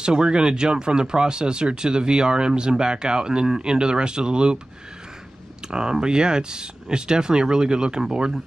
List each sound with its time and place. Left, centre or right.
0.0 s speech: right
5.7 s speech: right